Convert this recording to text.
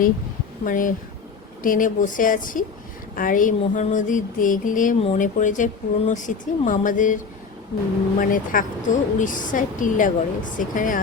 মানে ট্রেনে বসে আছি। আর এই মহানদী দেখলে মনে পড়ে যায় পুরনো স্মৃতি। মামাদের মানে থাকতো উড়িষ্যায় টিল্লাগড়ে, সেখানে।